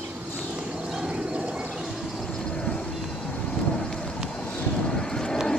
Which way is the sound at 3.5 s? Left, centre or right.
Centre.